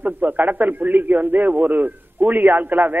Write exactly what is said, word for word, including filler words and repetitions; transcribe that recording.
கடத்தல் புள்ளிக்கு வந்து ஒரு கூலி ஆட்களா.